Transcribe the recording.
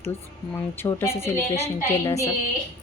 मग छोटंसं सेलिब्रेशन केलं असं.